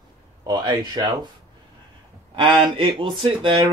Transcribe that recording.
or a shelf, and it will sit there.